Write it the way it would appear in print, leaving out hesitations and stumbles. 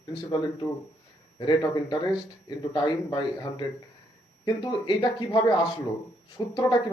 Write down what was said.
Principal into rate of interest into time by 100। কিন্তু এইটা কিভাবে আসলো, সূত্রটা?